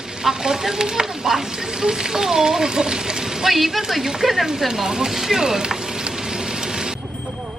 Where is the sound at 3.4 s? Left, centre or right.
Centre.